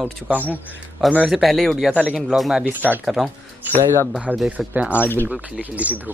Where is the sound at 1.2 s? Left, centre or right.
Centre.